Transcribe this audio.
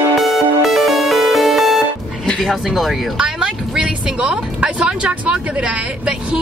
Kenzie, how single are you? I'm like really single. I saw in Jack's vlog the other day that he